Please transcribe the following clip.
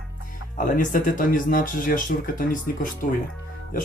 Ale niestety to nie znaczy, że jaszczurkę to nic nie kosztuje.